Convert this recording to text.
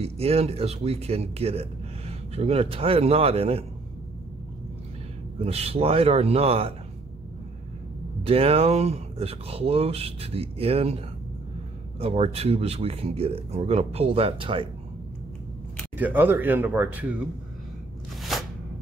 The end as we can get it. So we're going to tie a knot in it. We're going to slide our knot down as close to the end of our tube as we can get it. And we're going to pull that tight. The other end of our tube,